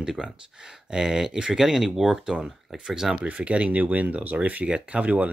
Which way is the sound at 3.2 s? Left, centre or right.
Right.